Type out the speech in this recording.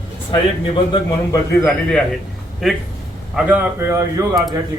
सहाय्यक निबंधक म्हणून बदली झालेली आहे. एक आगळा वेगळा योग आज या ठिकाणी.